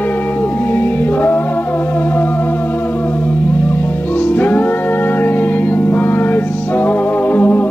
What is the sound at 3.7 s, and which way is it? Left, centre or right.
Music, left.